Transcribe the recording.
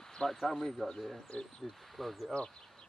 By the time we got there, it did close it off.